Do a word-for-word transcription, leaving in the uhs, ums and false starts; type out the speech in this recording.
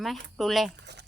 ไหมดูเลย